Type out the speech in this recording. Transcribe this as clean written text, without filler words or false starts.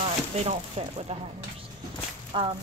They don't fit with the hangers.